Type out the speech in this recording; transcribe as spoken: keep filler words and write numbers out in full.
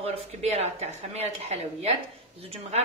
مغرف كبيرة تاع خميره الحلويات، زوج مغارف.